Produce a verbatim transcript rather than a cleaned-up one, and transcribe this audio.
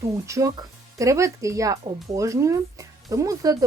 Тучок. Креветки я обожнюю, тому з